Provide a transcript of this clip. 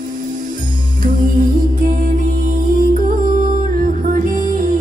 তুই কেনে গোর হলি?